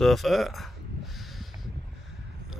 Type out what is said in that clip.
So far.